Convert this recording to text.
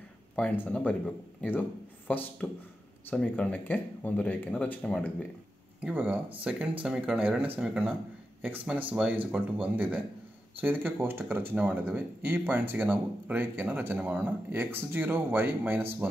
ಪಾಯಿಂಟ್ಸನ್ನು ಬರಿಬೇಕು. ಇದು ಫಸ್ಟ್ ಸಮೀಕರಣಕ್ಕೆ ಒಂದು ರೇಖೆಯನ್ನು ರಚನೆ ಮಾಡಿದ್ವಿ. ಇವಾಗ ಸೆಕೆಂಡ್ ಸಮೀಕರಣ, ಎರಡನೇ ಸಮೀಕರಣ x minus y is equal to 1 ಇದೆ. ಸೊ ಇದಕ್ಕೆ ಕೋಷ್ಟಕ ರಚನೆ ಮಾಡಿದ್ವಿ. ಈ ಪಾಯಿಂಟ್ಸಿಗೆ ನಾವು ರೇಖೆಯನ್ನು ರಚನೆ ಮಾಡೋಣ. X 0 y minus 1.